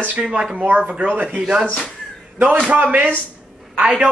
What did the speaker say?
I scream like more of a girl than he does. The only problem is, I don't.